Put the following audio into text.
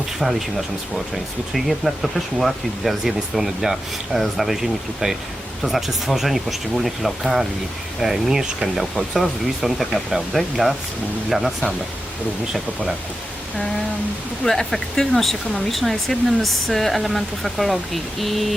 Utrwali się w naszym społeczeństwie? Czy jednak to też ułatwi z jednej strony dla znalezienia tutaj, to znaczy stworzenie poszczególnych lokali, mieszkań dla uchodźców, a z drugiej strony tak naprawdę dla nas samych, również jako Polaków? W ogóle efektywność ekonomiczna jest jednym z elementów ekologii i